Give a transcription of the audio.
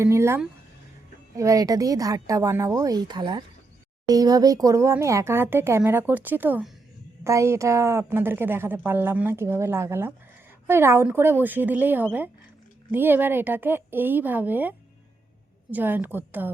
নিলাম। এবার এটা দিয়ে ধারটা বানাবো এই থালার। এইভাবেই করব। আমি একা হাতে ক্যামেরা করছি তো, তাই এটা আপনাদেরকে দেখাতে পারলাম না কিভাবে লাগালাম। ওই রাউন্ড করে বসিয়ে দিলেই হবে। দিয়ে এবার এটাকে এইভাবে জয়েন্ট করতে হবে।